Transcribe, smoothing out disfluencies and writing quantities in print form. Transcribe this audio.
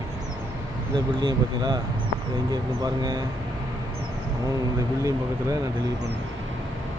இந்த பில்டிங்கை பார்த்தீங்களா? இது எங்கே இருக்குன்னு பாருங்கள். இந்த பில்டிங் பக்கத்தில் நான் டெலிவரி பண்ணேன்.